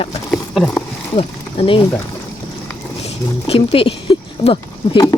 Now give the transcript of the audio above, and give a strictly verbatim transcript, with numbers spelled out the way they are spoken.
Aba. Aba, ano yun? Kimpi. Aba, may